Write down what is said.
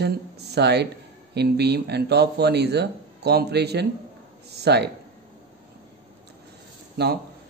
Side in beam and top one is a compression side. Now